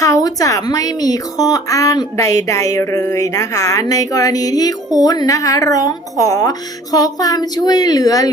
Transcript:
เขาจะไม่มีข้ออ้างใด ๆ เลยนะคะ ในกรณีที่คุณนะคะร้องขอความช่วยเหลือ